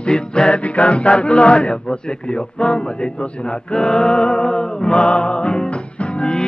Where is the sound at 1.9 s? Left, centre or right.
Left.